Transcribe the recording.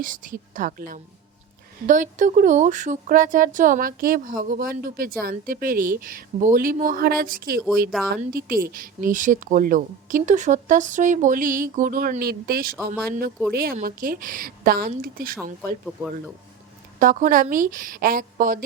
স্থির থাকলাম। দৈত্যগুরু শুক্রাচার্য আমাকে ভগবান রূপে জানতে পেরে বলি মহারাজকে ওই দান দিতে নিষেধ করল, কিন্তু সত্যাশ্রয়ী বলি গুরুর নির্দেশ অমান্য করে আমাকে দান দিতে সংকল্প করল। তখন আমি এক পদে।